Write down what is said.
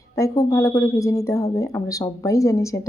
তাই খুব ভালো করে ভেজে নিতে হবে, আমরা সবাই জানি সেটা।